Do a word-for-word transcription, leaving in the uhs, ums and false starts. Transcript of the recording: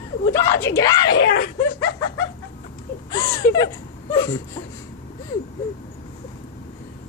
We told you, get out of here!